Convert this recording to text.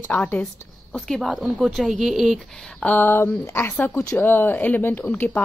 Artist. उसके बाद उनको चाहिए एक ऐसा कुछ एलिमेंट उनके पास।